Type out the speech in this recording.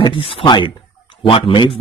Satisfied. What makes